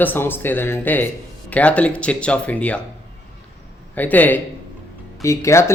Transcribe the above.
సంస్థ ఏదంటే Catholic church of India. అయితే ఈ